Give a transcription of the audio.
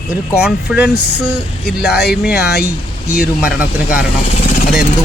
ഒരു കോൺഫിഡൻസ് ഇല്ലായ്മയായി ഈ ഒരു മരണത്തിന് കാരണം. അതെന്തുകൊണ്ട്?